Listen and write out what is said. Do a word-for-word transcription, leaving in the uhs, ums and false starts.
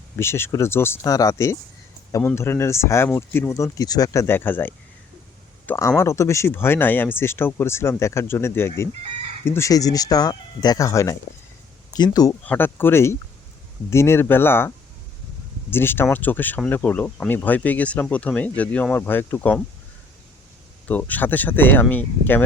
বিশেষ করে জ্যোৎস্না রাতে এমন ধরনের ছায়ামূর্তির মতন কিছু একটা দেখা যায়। তো আমার অত বেশি ভয় নাই, আমি চেষ্টাও করেছিলাম দেখার জন্য দু একদিন, কিন্তু সেই জিনিসটা দেখা হয় নাই। কিন্তু হঠাৎ করেই দিনের বেলা জিনিসটা আমার চোখের সামনে পড়লো। আমি ভয় পেয়ে গেছিলাম প্রথমে, যদিও আমার ভয় একটু কম। তো সাথে সাথে আমি ক্যামেরা।